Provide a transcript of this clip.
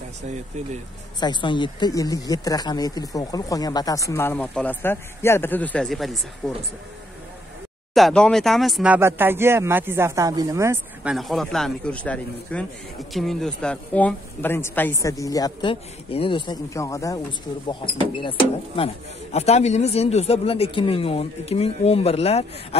87 57. 87 57 raqamiga telefon qilib, qolgan batafsil ma'lumotni olasizlar. Ya albatta do'stlaringizga поделиться qilib ko'rasizlar. Davom etamiz. Navbatdagi Matiz avtomobilimiz, mana holatlarini ko'rishlaring mumkin. 2000 do'stlar 10 birinchi pozitsiya deyilyapti. Endi do'stlar imkon qadar o'zi ko'rib bahosini berasizlar. Mana avtomobilimiz endi do'stlar bular 2010, 2011lar.